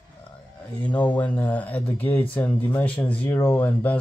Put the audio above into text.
You know, when At the Gates and Dimension Zero and bands